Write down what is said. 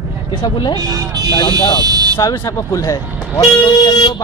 किसका कुल है? साबिर साहब का कुल है। और हम लोग।